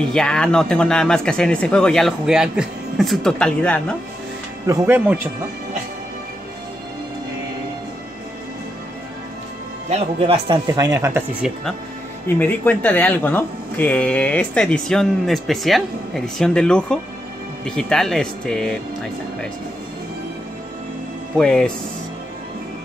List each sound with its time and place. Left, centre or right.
0.0 s speech: centre
4.6 s speech: centre
9.8 s speech: right
12.4 s speech: centre
21.4 s speech: centre